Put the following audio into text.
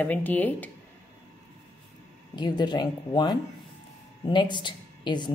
78, give the rank 1. Next is